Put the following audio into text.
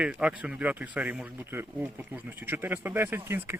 Аксіони 9 серії можуть бути у потужності 410 кінських.